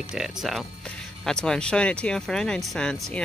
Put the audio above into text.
It, so that's why I'm showing it to you for 99 cents. You